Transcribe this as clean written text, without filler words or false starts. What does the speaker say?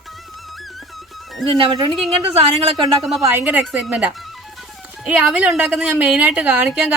തിന്നാൻ പറ്റും. എനിക്ക് ഇങ്ങനത്തെ സാധനങ്ങളൊക്കെ ഉണ്ടാക്കുമ്പോൾ ഭയങ്കര എക്സൈറ്റ്മെന്റാണ്. ഈ അവിലുണ്ടാക്കുന്ന ഞാൻ മെയിനായിട്ട് കാണിക്കാൻ.